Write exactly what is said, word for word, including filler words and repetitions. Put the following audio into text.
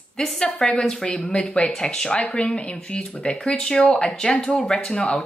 This is a fragrance-free midweight texture eye cream infused with bakuchiol, a gentle retinol.